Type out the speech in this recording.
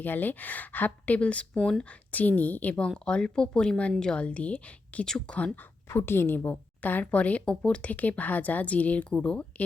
গেলে half table spoon চিনি এবং অল্প পরিমাণ জল দিয়ে কিছুক্ষণ ফুটিয়ে নেব। তারপরে ওপর থেকে ভাজা জিরের গুঁড়ো।